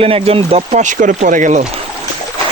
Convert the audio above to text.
একজন দপাস করে পড়ে গেল।